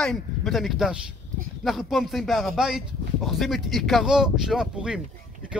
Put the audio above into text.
בית המקדש. אנחנו פה נמצאים בהר הבית, אוחזים את עיקרו של יום הפורים.